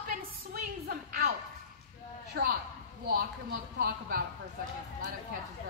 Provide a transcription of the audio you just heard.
And swings them out. Trot, walk, and we'll talk about it for a second. Let him catch his breath.